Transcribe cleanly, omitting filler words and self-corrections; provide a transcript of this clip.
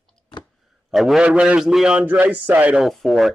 Award winners Leon Draisaitl for